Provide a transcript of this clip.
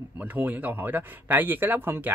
Mình thua những câu hỏi đó. Tại vì cái lốc không chạy.